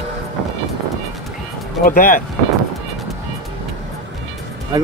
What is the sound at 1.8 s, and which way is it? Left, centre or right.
Speech, left.